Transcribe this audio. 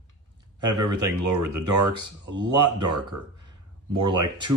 Have everything lowered. The darks a lot darker, more like 2